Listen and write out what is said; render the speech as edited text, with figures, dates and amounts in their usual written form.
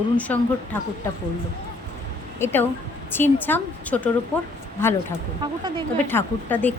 তরুণ সংঘর ঠাকুরটা পড়লো। এটাও ছিমছাম ছোটোর ওপর ভালো ঠাকুর। তবে ঠাকুরটা।